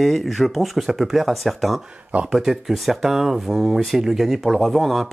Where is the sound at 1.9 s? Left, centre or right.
Right.